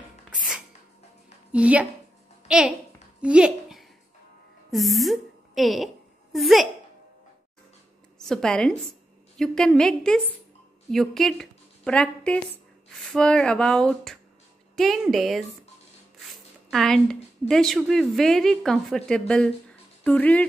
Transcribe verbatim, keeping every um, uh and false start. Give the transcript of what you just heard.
X, Y, A, Y, Z, A, Z. So parents, you can make this your kid practice for about ten days and they should be very comfortable to read.